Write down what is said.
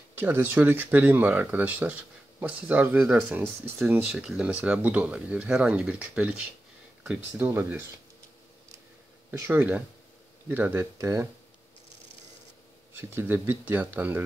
İki adet şöyle küpeliğim var arkadaşlar. Ama siz arzu ederseniz istediğiniz şekilde mesela bu da olabilir. Herhangi bir küpelik klipsi de olabilir. Ve şöyle bir adet de şekilde bit diye adlandırdığım.